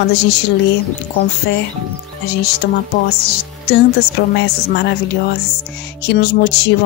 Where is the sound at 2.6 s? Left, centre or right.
Left.